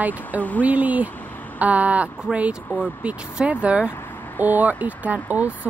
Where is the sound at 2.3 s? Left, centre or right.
Centre.